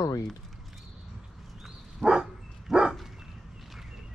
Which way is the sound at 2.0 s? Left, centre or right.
Centre.